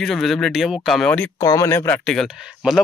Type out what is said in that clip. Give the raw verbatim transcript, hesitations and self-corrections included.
की जो विजिबिलिटी है वो कम है और ये कॉमन है प्रैक्टिकल, मतलब।